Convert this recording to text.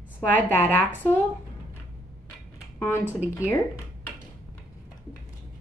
Slide that axle onto the gear.